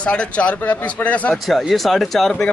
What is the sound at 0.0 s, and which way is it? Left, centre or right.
A man's voice, left.